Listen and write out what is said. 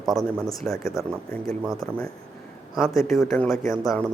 പറഞ്ഞ് മനസ്സിലാക്കി തരണം. എങ്കിൽ മാത്രമേ ആ തെറ്റുകുറ്റങ്ങളൊക്കെ എന്താണെന്ന്.